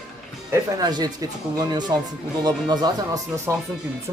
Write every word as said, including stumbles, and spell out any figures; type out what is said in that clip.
F Enerji etiketi kullanıyor Samsung bu dolabında. Zaten aslında Samsung gibi bütün